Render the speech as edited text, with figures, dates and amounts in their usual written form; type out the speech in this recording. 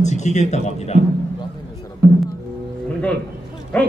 지키겠다고 합니다.